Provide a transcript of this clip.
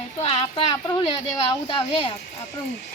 તો આપણે શું લેવા દેવા, આવું તો આવે આપણે.